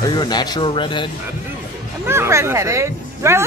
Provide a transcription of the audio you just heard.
Are you a natural redhead? I'm not redheaded. Do I look